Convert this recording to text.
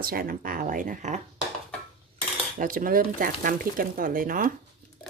แช่น้ำปลาไว้นะคะ เราจะมาเริ่มจากตำพริกกันก่อนเลยเนาะ